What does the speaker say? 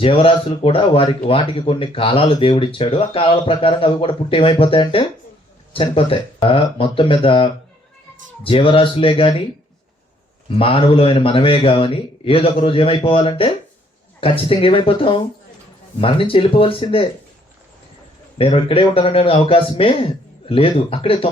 జీవరాశులు కూడా వాటికి కొన్ని కాలాలు దేవుడిచ్చాడు. ఆ కాలాల ప్రకారంగా అవి కూడా పుట్టి ఏమైపోతాయంటే చనిపోతాయి. మొత్తం మీద జీవరాశులే కానీ మానవులైన మనమే కానీ ఏదో ఒక రోజు ఏమైపోవాలంటే ఖచ్చితంగా ఏమైపోతాం? మరణించి వెళ్ళిపోవాల్సిందే. నేను ఇక్కడే ఉంటాననే అవకాశమే లేదు. అక్కడే.